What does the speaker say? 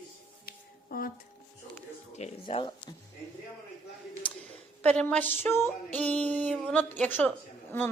От. Я взяла. Перемащу, і воно, якщо, ну,